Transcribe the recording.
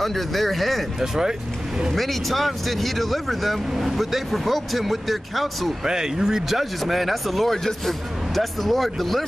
Under their hand. That's right. Many times did he deliver them, but they provoked him with their counsel. Man, you read Judges, man. That's the Lord delivering.